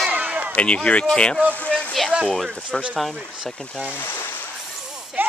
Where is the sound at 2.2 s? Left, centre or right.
Centre.